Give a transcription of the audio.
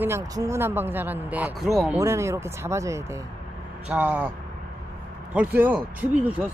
그냥 중구난방 자랐는데 아, 그럼. 올해는 이렇게 잡아줘야 돼. 자, 벌써요. 추비도.